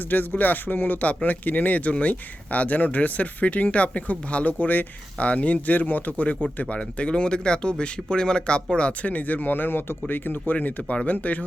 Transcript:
ড্রেসগুলো আসলে মূলত আপনারা কিনে নিয়ে এজন্যই যেন ড্রেসের ফিটিংটা আপনি খুব ভালো করে নিজের মতো করে করতে পারেন। তো এগুলোর মধ্যে কিন্তু এত বেশি পরিমাণে কাপড় আছে, নিজের মনের মতো করেই কিন্তু করে নিতে পারবেন। তো এটা।